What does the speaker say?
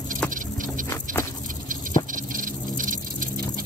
(no speech)